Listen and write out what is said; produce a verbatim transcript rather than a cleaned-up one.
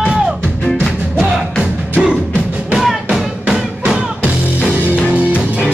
One, two.